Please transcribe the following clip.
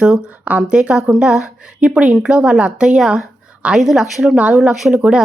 అంతేకాకుండా ఇప్పుడు ఇంట్లో వాళ్ళ అత్తయ్య 5 లక్షలు 4 లక్షలు కూడా.